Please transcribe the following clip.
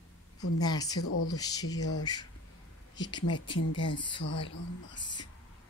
Bu nasıl oluşuyor? Hikmetinden sual olmaz.